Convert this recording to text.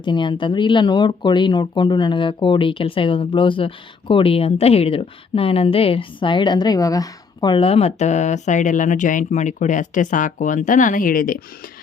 ಅಂತಂದರು. ಇಲ್ಲ, ನೋಡ್ಕೊಳ್ಳಿ, ನೋಡಿಕೊಂಡು ನನಗೆ ಕೊಡಿ ಕೆಲಸ, ಇದೊಂದು ಬ್ಲೌಸ್ ಕೊಡಿ ಅಂತ ಹೇಳಿದರು. ನಾನಂದೆ, ಸೈಡ್ ಅಂದರೆ ಇವಾಗ ಕೊಳ್ಳ ಮತ್ತು ಸೈಡ್ ಎಲ್ಲನೂ ಜಾಯಿಂಟ್ ಮಾಡಿ ಕೊಡಿ, ಅಷ್ಟೇ ಸಾಕು ಅಂತ ನಾನು ಹೇಳಿದೆ.